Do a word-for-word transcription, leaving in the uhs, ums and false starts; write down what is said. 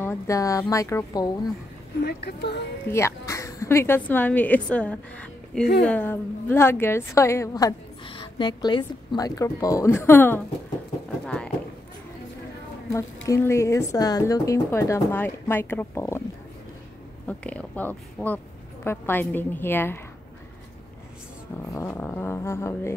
The microphone. Microphone? Yeah, because mommy is a is a vlogger, so I want necklace microphone. Alright. McKinley is uh, looking for the mi microphone. Okay, well, what we're finding here. So.